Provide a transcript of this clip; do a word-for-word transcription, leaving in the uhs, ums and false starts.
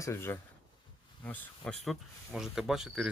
Вже. Ось, ось тут можете бачити.